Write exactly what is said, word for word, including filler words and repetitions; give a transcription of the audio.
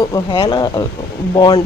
है ना बॉन्ड।